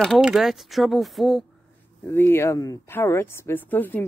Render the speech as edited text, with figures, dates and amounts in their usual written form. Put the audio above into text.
Hold it, trouble for the Parrots, but it's close between.